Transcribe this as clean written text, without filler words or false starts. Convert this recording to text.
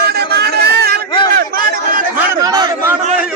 মাঠে।